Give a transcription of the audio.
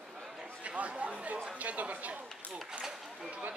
100%. Oh, giocate.